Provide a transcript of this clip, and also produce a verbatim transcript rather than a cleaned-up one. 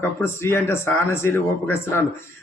ఒకప్పుడు స్త్రీ అంటే సహనశీలి, ఓపికస్తురాలు.